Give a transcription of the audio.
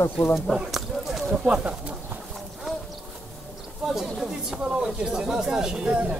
Gândiți-vă la o chestie de asta și...